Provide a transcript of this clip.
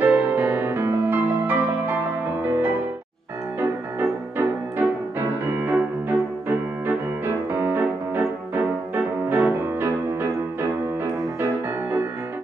(no speech)